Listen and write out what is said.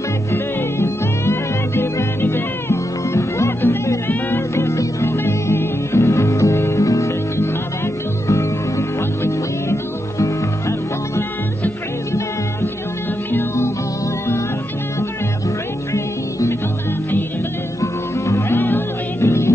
Back today, that'll be a brand new day. Walking baby, sexy snowman. Sitting in my back door, wonder which way to go. That woman I'm so crazy about, she don't love me no more. I think I'll grab a freight train because I'm feeling blue. Right on the way to.